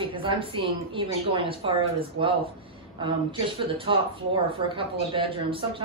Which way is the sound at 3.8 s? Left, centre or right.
Right.